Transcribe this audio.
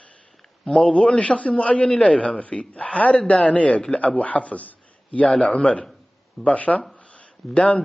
موضوع لشخص معين لا يفهم فيه. هەر دانەیەک لە ئەبوو حەفز یا لە عومەر باشە دان.